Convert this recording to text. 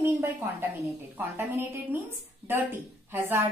Mean by contaminated? Contaminated means dirty, hazardous.